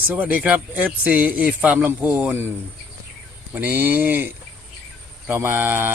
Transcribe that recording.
สวัสดีครับ FC e Farm ลำพูน วันนี้ เรามา